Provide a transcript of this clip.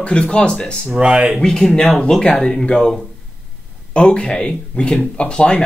Could have caused this? Right. We can now look at it and go, okay, we can apply